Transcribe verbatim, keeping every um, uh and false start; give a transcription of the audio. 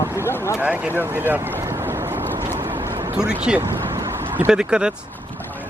Ha, geliyorum geliyorum. Tur iki. İpe dikkat et.